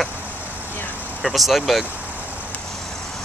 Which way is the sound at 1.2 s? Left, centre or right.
Centre.